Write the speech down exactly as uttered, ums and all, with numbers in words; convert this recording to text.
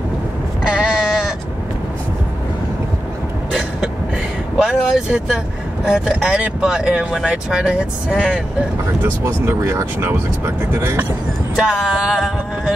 Uh, why do I always hit the, I hit the edit button when I try to hit send? All right, this wasn't the reaction I was expecting today. Da.